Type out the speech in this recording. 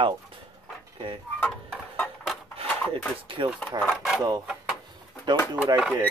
Out. Okay. It just kills time. So don't do what I did.